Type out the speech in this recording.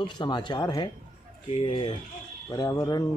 शुभ समाचार है कि पर्यावरण।